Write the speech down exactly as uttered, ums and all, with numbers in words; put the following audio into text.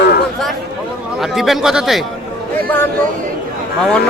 আর দিবেন কততে? বাউান্ন।